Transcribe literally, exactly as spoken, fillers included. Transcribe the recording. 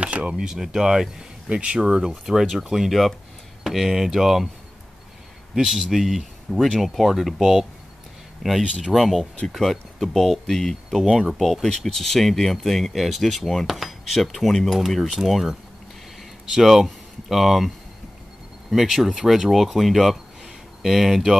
So I'm using a die. Make sure the threads are cleaned up. And um, this is the original part of the bolt, and I used the Dremel to cut the bolt, the, the longer bolt. Basically, it's the same damn thing as this one, except twenty millimeters longer. So um, make sure the threads are all cleaned up, and uh,